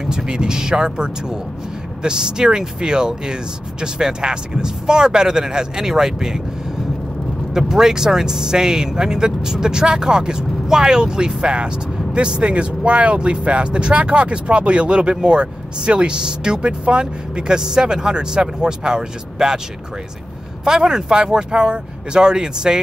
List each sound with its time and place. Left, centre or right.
0.0 s speech: centre
7.5 s speech: centre
20.6 s speech: centre